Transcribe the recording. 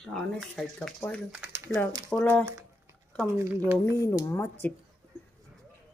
เอาในใส่กับป้อยเลย แล้วก็ละ กำเดียวมีหนุ่มมาจีบ